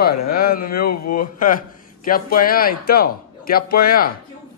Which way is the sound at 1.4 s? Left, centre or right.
Left.